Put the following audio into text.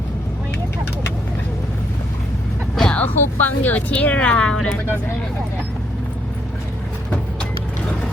เดี๋ยวคูปองอยู่ที่ราวนะ